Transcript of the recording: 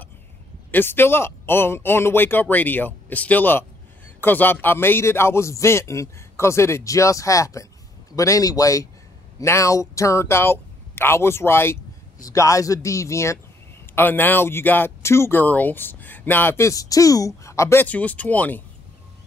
It's still up on the Wake Up Radio. It's still up. Because I made it, I was venting because it had just happened. But anyway, now turned out I was right. This guy's a deviant. Now you got two girls. Now, if it's two, I bet you it's 20.